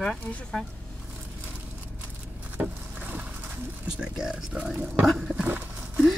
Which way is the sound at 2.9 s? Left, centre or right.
Right.